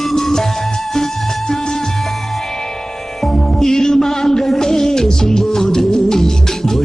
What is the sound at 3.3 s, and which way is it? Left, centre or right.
Music, centre.